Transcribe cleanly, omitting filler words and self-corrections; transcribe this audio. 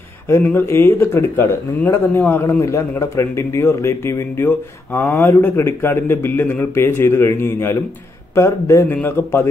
അതായത് നിങ്ങൾ ഏത് ക്രെഡിറ്റ് കാർഡ്, നിങ്ങളുടെ തന്നെ ആകണമെന്നില്ല, നിങ്ങളുടെ ഫ്രണ്ടിന്റെയോ റിലേറ്റീവിന്റെയോ ആരുടെ ക്രെഡിറ്റ് കാർഡിന്റെ ബില്ല് നിങ്ങൾ പേ ചെയ്ത് കഴിഞ്ഞ് കഴിഞ്ഞാലും പെർ ഡേ നിങ്ങൾക്ക്